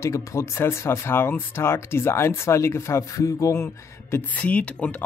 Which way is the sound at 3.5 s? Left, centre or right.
Left.